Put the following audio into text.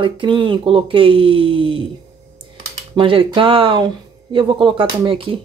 Alecrim, coloquei manjericão. E eu vou colocar também aqui.